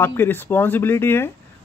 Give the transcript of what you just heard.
आपकी रिस्पॉन्सिबिलिटी है।